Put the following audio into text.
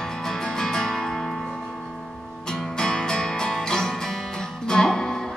Left.